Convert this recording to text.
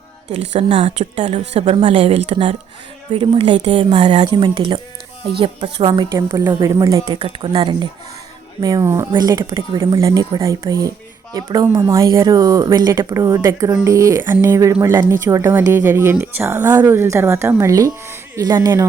తెలుసున్న చుట్టాలు శబరిమల వెళ్తున్నారు. విడిముళ్ళు అయితే మా రాజమండ్రిలో అయ్యప్ప స్వామి టెంపుల్లో విడిముళ్ళు అయితే కట్టుకున్నారండి. మేము వెళ్ళేటప్పటికి విడిముళ్ళన్నీ కూడా అయిపోయాయి. ఎప్పుడో మా మామయ్య గారు వెళ్ళేటప్పుడు దగ్గరుండి అన్ని విడిముళ్ళు అన్నీ చూడడం అది జరిగింది. చాలా రోజుల తర్వాత మళ్ళీ ఇలా నేను.